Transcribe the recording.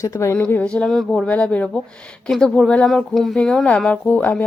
যেতে পারিনি। ভেবেছিলাম আমি ভোরবেলা বেরোবো, কিন্তু ভোরবেলা আমার ঘুম ভেঙেও না আমার খুব আমি।